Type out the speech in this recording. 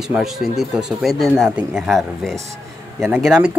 March 22, so pwede nating i-harvest. Yan, ang ginamit ko.